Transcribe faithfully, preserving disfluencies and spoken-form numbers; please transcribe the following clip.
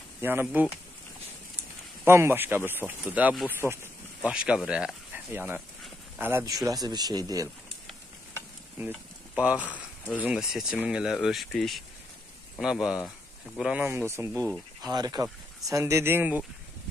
Yəni bu bambaşqa bir sortdur da, bu sort başqa bir, yəni ələ düşüləsi bir şey deyil. İndi bax, özün də seçimin elə ölç piş. Buna bax, Quran and olsun, bu harika. Sən dediyin bu.